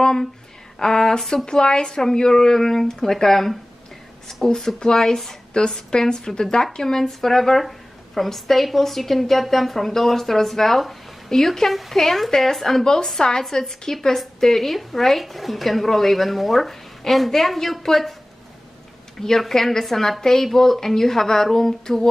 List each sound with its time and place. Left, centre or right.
0.0 s a sound: centre
0.7 s a woman's voice: centre
19.1 s a woman's voice: centre